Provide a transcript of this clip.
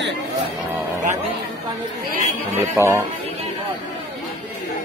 നമ്മളിപ്പോ.